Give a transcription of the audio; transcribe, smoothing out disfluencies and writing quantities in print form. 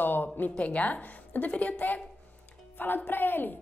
Me pegar, eu deveria ter falado pra ele.